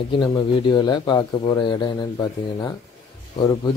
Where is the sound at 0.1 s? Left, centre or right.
Left.